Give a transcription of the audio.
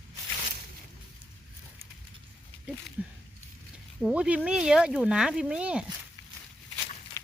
โอ้ยพิมมี่เยอะอยู่นะพิมมี่